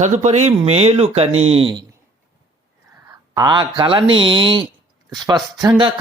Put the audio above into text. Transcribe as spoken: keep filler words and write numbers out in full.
తదుపరి మేలుకని. ఆ కలని స్పష్టంగా.